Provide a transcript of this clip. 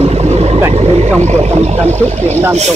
Cảnh bên trong chùa Tam Trúc thì cũng đang trồng.